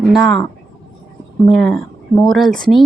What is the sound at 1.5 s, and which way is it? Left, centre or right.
Speech, centre.